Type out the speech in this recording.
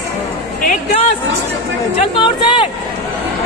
1-10 चल पावर से।